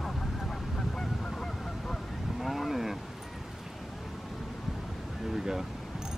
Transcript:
Come on in. Here we go.